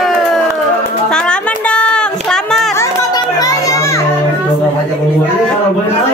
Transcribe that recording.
Salaman dong, selamat. Semoga panjang umur. Ini kalau boleh tahu.